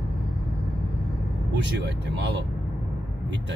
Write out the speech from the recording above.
Uživajte malo.